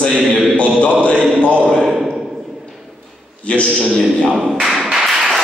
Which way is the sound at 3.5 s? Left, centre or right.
Left.